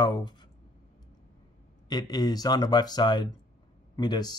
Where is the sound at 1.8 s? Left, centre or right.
Centre.